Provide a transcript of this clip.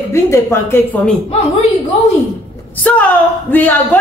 Bring the pancake for me. Mom, where are you going? So we are going.